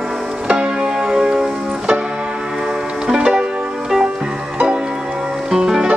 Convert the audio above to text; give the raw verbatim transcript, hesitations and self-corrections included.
(no speech)